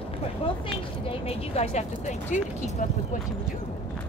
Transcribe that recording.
But both things today made you guys have to think too to keep up with what you were doing.